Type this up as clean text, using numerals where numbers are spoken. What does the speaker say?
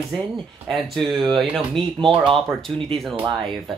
And to meet more opportunities in life.